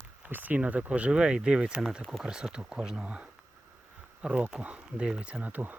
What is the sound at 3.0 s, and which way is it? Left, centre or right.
Speech, right.